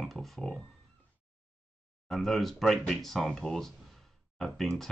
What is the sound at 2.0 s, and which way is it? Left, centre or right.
Speech, centre.